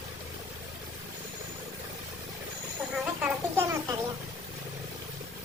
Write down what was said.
അവിടെ കളിപ്പിക്കാനൊക്കെ അറിയാം.